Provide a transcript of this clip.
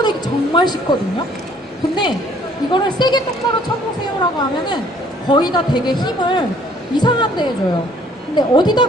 되기 정말 쉽거든요. 근데 이거를 세게 똑바로 쳐보세요라고 하면은 거의 다 되게 힘을 이상한 데 해줘요. 근데 어디다